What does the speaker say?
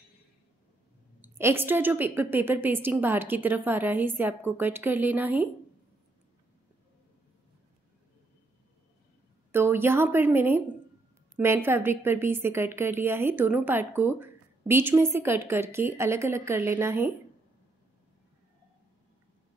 Extra जो paper pasting बाहर की तरफ आ रहा है इसे आपको कट कर लेना है। तो यहाँ पर मैंने मेन फैब्रिक पर भी इसे कट कर लिया है। दोनों पार्ट को बीच में से कट करके अलग अलग कर लेना है।